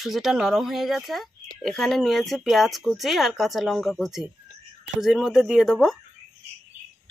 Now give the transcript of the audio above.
সুজিটা নরম হয়ে গেছে। এখানে নিয়েছি পেঁয়াজ কুচি আর কাঁচা লঙ্কা কুচি, সুজির মধ্যে দিয়ে দেবো।